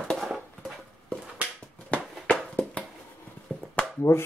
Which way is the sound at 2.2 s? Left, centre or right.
Centre.